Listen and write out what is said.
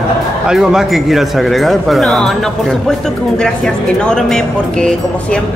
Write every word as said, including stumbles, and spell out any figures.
¿Algo más que quieras agregar para...? No, no, por supuesto que un gracias enorme porque como siempre.